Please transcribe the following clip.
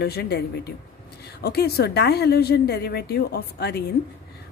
Derivative. Okay, so dihalogen derivative of arene.